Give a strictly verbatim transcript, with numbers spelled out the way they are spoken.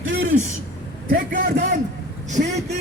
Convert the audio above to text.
Diyoruz. Tekrardan şehitliği.